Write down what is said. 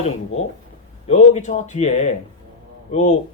정도고 여기 저 뒤에 요.